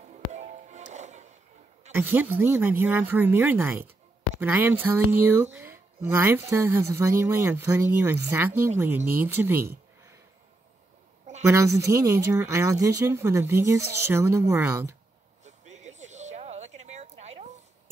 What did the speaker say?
I can't believe I'm here on premiere night, but I am telling you, life does have a funny way of putting you exactly where you need to be. When I was a teenager, I auditioned for the biggest show in the world. The biggest show? Like an American Idol?